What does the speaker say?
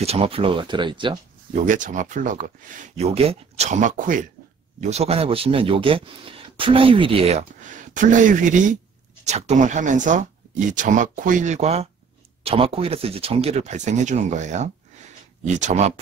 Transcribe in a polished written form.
점화 플러그가 들어있죠. 요게 점화 플러그, 요게 점화 코일. 요 속안에 보시면 요게 플라이휠이에요. 플라이휠이 작동을 하면서 이 점화 코일과 점화 코일에서 이제 전기를 발생해 주는 거예요. 이 점화